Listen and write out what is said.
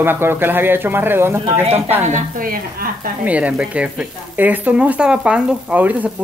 Me acuerdo que las había hecho más redondas porque están pandas. Las tuyas, hasta Miren, ve que esto no estaba pando. Ahorita se puso.